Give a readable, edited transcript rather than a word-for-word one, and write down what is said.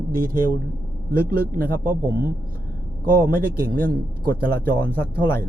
detail ลึกๆนะครับ เพราะผม ก็ไม่ได้เก่งเรื่องกฎจราจรสักเท่าไหร่